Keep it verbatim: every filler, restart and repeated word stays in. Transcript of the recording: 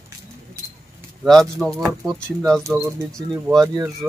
Rajnagar Paschim Rajnagar ni chini warriors.